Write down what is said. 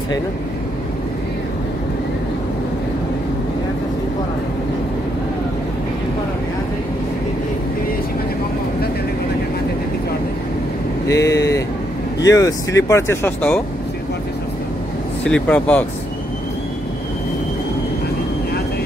छैन। ए यो स्लिपर चाहिँ सस्तो हो? Sleeper box.